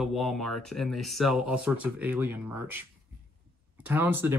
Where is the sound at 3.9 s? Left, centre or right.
Centre.